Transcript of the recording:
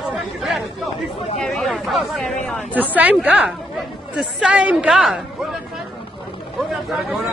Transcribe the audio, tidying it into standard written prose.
Carry on. Carry on. It's the same guy. It's the same guy.